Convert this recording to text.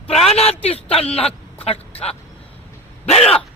ప్రాణాలు తీస్తాను నా కొడక. బేరా.